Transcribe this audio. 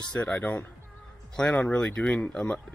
It. I don't plan on really doing